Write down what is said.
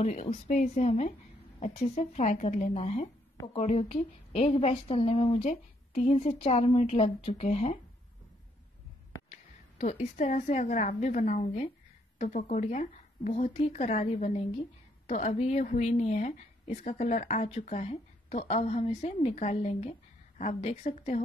और उस पर इसे हमें अच्छे से फ्राई कर लेना है। पकौड़ियों की एक बैच तलने में मुझे 3 से 4 मिनट लग चुके हैं। तो इस तरह से अगर आप भी बनाओगे तो पकौड़ियाँ बहुत ही करारी बनेंगी। तो अभी ये हुई नहीं है, इसका कलर आ चुका है। तो अब हम इसे निकाल लेंगे। आप देख सकते हो।